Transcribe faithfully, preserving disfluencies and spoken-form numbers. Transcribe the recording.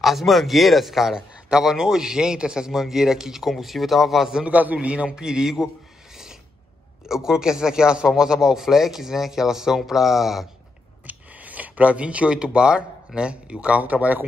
As mangueiras, cara, tava nojento essas mangueiras aqui de combustível, tava vazando gasolina, um perigo. Eu coloquei essas aqui, as famosas Balflex, né? Que elas são pra, pra vinte e oito bar, né? E o carro trabalha com